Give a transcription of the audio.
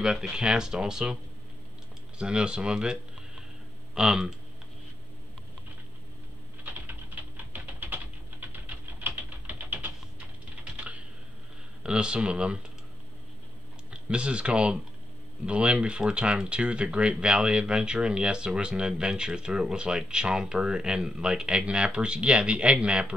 About the cast also, because I know some of it. I know some of them. This is called The Land Before Time 2, The Great Valley Adventure, and yes, there was an adventure through it with like Chomper and like Egg Nappers. Yeah, the Egg Napper.